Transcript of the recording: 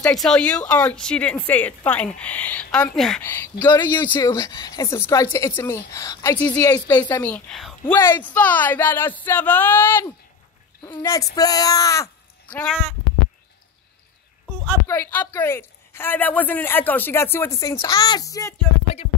I tell you, or she didn't say it. Fine. Go to YouTube and subscribe to Itza Me. ITZA space ME. Wave 5 out of 7. Next player. Ooh, upgrade, upgrade. That wasn't an echo. She got two at the same time. Ah, shit. Yo, that's what I get for